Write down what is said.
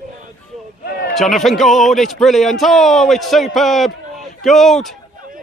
Jonathan Gould, it's brilliant. Oh, it's superb. Gould.